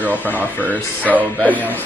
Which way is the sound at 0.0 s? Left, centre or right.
Right.